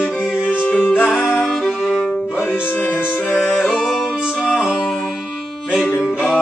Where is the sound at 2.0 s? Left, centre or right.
Left.